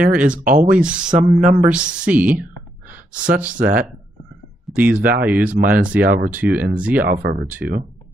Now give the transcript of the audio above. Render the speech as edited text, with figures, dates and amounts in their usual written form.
There is always some number c such that these values minus z alpha over 2 and z alpha over 2